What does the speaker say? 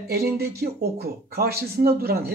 Elindeki oku karşısında duran